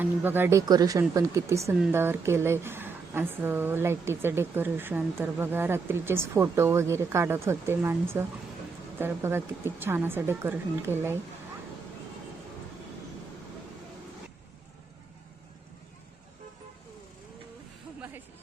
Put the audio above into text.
आणि बघा डेकोरेशन पण किती सुंदर केलंय, असं लाईटीचं डेकोरेशन. तर बघा रात्रीचेच फोटो वगैरे काढत होते माणसं. तर बघा किती छान असं डेकोरेशन केलंय.